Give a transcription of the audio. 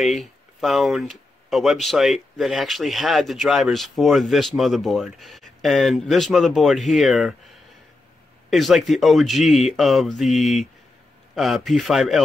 Found a website that actually had the drivers for this motherboard. And this motherboard here is like the OG of the P5L.